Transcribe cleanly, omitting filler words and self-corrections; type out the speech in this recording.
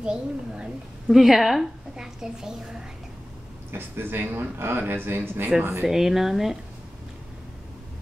Zane one. Yeah? That's the Zane one. That's the Zane one? Oh, it has Zane's name on it. Says Zane on it.